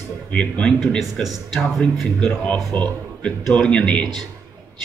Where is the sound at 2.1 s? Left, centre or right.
Centre.